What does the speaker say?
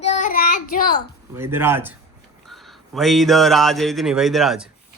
રાજો. વૈદરાજ, વૈદરાજ એવી રીતે નહીં, વૈદરાજ.